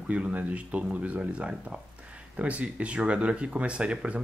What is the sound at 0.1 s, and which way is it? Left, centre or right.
Speech, right.